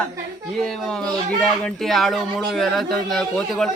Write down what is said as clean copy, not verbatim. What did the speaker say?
ಈ ಗಿಡ ಗಂಟಿ ಆಳು ಮುಳು ಇವೆಲ್ಲ ತಂದು ಕೋತಿಗಳು.